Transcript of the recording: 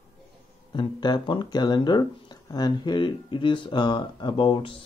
and tap on calendar, and here it is about.